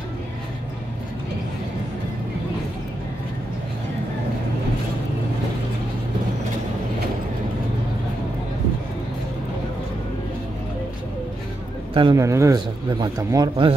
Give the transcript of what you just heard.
Están los menores de Matamoros.